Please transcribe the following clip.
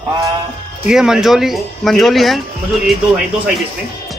ये मंजोली है। मंजोली ये दो है, दो साइज इसमें।